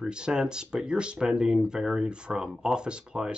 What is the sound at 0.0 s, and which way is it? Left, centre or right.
Speech, centre.